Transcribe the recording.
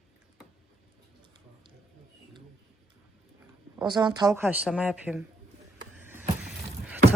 O zaman tavuk haşlama yapayım.